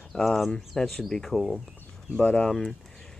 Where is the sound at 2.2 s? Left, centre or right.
Left.